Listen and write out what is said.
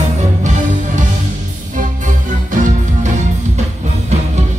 (no speech)